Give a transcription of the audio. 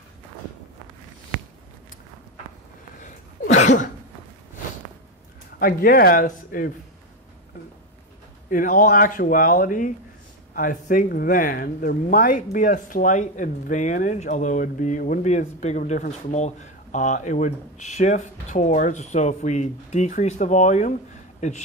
I guess if in all actuality, I think then there might be a slight advantage, although it wouldn't be as big of a difference for mold. It would shift towards, so if we decrease the volume, it